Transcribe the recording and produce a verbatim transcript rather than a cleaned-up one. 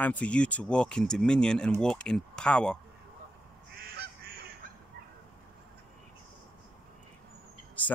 For you to walk in dominion and walk in power.